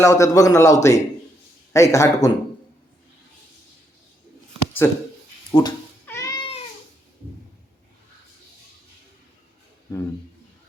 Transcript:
लावतात बघ ना, लावतंय आहे का हटकून. चल उठ. हम्म.